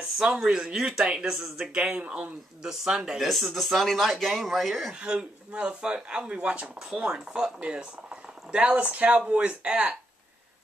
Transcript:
Some reason you think this is the game on the Sunday. This is the Sunday night game right here. Who, motherfucker, I'm gonna be watching porn. Fuck this. Dallas Cowboys at